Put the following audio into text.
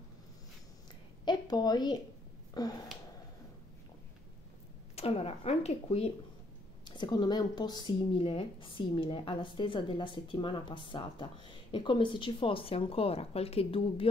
E poi, allora, anche qui secondo me è un po' simile alla stesa della settimana passata. È come se ci fosse ancora qualche dubbio.